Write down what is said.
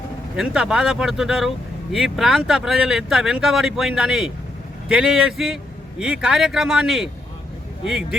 ఎంత బాధపడుతున్నారు, ఈ ప్రాంత ప్రజలు ఎంత వెనుకబడిపోయిందని తెలియజేసి ఈ కార్యక్రమాన్ని ఈ.